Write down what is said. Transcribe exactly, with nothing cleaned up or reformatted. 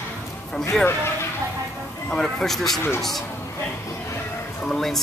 From here, I'm gonna push this loose. I'm gonna lean.